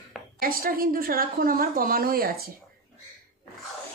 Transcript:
গ্যাসটা কিন্তু সারাক্ষণ আমার কমানোই আছে।